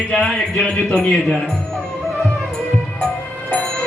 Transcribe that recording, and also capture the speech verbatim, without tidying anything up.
যা, এক জোড়া জুতো নিয়ে যা।